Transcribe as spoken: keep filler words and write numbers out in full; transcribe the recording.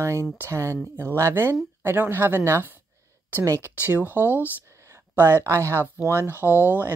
Nine, ten, eleven. I don't have enough to make two holes, but I have one hole. And